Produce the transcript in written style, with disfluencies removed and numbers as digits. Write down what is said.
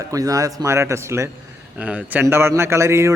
കുഞ്ഞിനാഥ സ്മാരക ട്രസ്റ്റിൽ ചെണ്ടപഠന കളരിയിലൂടെ.